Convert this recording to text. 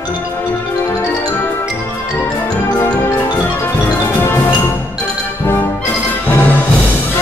(no speech)